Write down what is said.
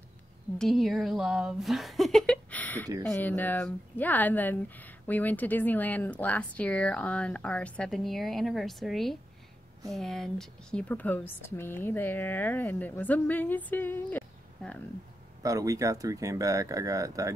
Dear love. The dearest of loves. And yeah, and then we went to Disneyland last year on our 7-year anniversary, and he proposed to me there, and it was amazing. About a week after we came back, I got diagnosed.